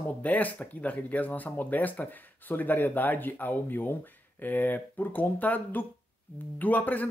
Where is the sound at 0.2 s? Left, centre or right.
Left.